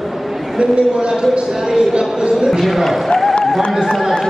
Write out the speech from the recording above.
ምን ወላጆች ዛሬ የጋበዙን ሙሽራው እንኳን ደስ አላችሁ።